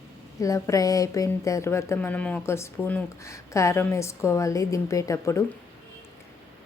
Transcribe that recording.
ఇలా ఫ్రై అయిపోయిన తర్వాత మనము ఒక స్పూను కారం వేసుకోవాలి దింపేటప్పుడు.